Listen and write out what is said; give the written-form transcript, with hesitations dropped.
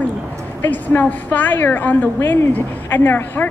They smell fire on the wind, and their heart.